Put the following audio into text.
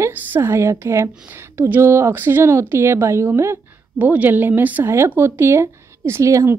सहायक है। तो जो ऑक्सीजन होती है वायु में वो जलने में सहायक होती है, इसलिए हम।